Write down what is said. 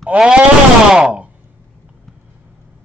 Oh!